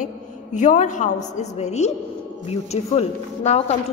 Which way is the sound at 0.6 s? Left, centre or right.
Left.